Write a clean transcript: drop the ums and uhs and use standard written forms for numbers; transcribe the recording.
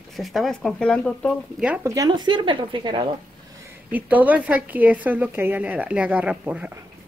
Se estaba descongelando todo. Ya, pues ya no sirve el refrigerador. Y todo es aquí, eso es lo que a ella le agarra por.